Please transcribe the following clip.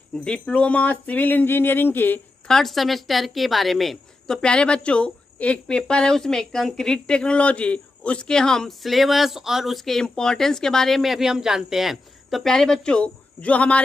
Diploma civil engineering के third semester के बारे में। तो प्यारे बच्चों, एक पेपर है उसमें कंक्रीट टेक्नोलॉजी, उसके हम सिलेबस और उसके इम्पोर्टेंस के बारे में अभी हम जानते हैं। तो प्यारे बच्चों, जो हमारे